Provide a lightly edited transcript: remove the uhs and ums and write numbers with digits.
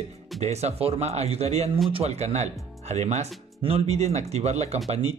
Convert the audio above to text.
De esa forma ayudarían mucho al canal. Además, no olviden activar la campanita.